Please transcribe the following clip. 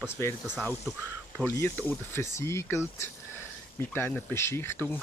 Als wäre das Auto poliert oder versiegelt mit einer Beschichtung.